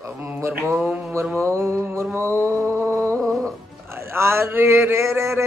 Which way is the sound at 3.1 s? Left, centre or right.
Centre.